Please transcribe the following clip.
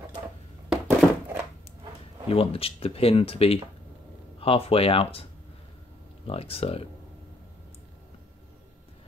You want the pin to be halfway out, like so.